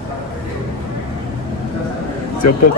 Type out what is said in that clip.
Seu